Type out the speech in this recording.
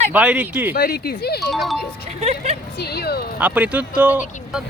Vai Ricchi. Vai Ricky. Sì, io. Apri tutto.